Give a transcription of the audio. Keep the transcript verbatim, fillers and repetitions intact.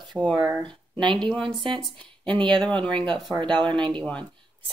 For ninety-one cents, and the other one rang up for a dollar ninety-one.